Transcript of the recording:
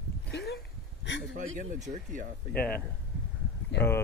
Finger? It's probably getting the jerky off of your Yeah. Bro.